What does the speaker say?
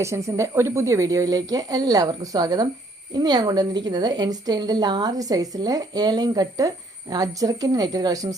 ക്രിയേഷൻസിന്റെ ഒരു പുതിയ വീഡിയോയിലേക്ക് എല്ലാവർക്കും സ്വാഗതം. ഇന്ന് ഞാൻ കൊണ്ടുവന്നിരിക്കുന്നത് എൻസ്റ്റൈലിന്റെ large സൈസിലെ A-line cut അജ്രക്കിന്റെ night collections.